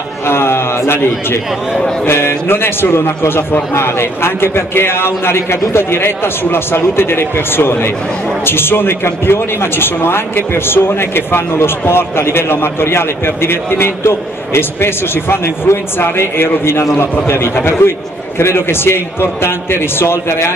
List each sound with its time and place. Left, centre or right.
0.3 s a man's voice: left